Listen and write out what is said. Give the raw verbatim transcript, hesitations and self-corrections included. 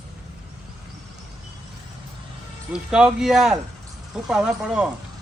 ઉસકાવો કે યાર, હું પાછા પડો.